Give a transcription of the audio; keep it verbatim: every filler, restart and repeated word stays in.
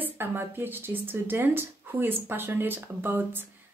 I'm a P H D student who is passionate about